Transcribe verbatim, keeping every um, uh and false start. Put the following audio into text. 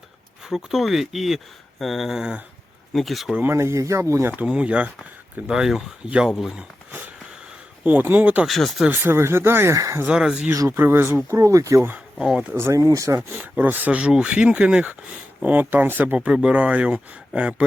Фруктові і е, некісткові. У мене є яблуня, тому я кидаю яблуню. От, ну отак зараз це все виглядає. Зараз їжу привезу кроликів, от, займуся, розсажу фінкиних, от, там все поприбираю. Е,